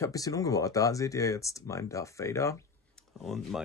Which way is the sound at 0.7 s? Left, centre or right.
Left.